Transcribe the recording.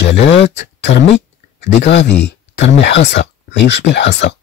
المجالات ترمي des graviers، ترمي حصى، ما يشبه الحصى.